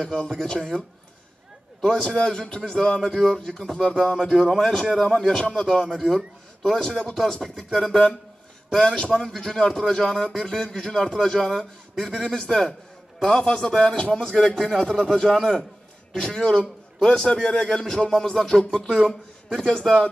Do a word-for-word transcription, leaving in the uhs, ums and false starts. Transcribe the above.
Kaldı geçen yıl. Dolayısıyla üzüntümüz devam ediyor, yıkıntılar devam ediyor ama her şeye rağmen yaşam da devam ediyor. Dolayısıyla bu tarz pikniklerin ben dayanışmanın gücünü artıracağını, birliğin gücünü artıracağını, birbirimizle daha fazla dayanışmamız gerektiğini hatırlatacağını düşünüyorum. Dolayısıyla bir araya gelmiş olmamızdan çok mutluyum. Bir kez daha.